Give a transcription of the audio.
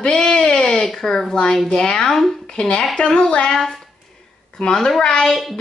Big curved line down, connect on the left, come on the right,